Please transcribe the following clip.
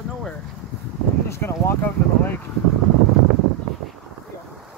Nowhere. I'm just gonna walk out into the lake.